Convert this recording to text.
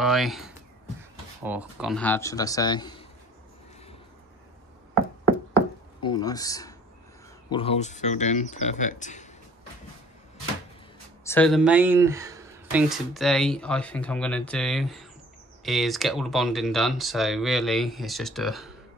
Dry, or gone hard, should I say. All nice. All the holes filled in, perfect. So the main thing today I think I'm going to do is get all the bonding done. So really it's just a